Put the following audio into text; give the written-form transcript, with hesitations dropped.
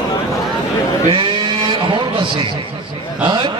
تے ہن بسی۔ ہاں۔